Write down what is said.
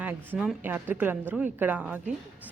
Maximum యాత్రికులందరూ ఇక్కడ ఆగి.